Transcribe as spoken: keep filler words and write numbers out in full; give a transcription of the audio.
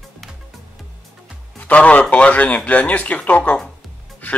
Второе положение для низких токов.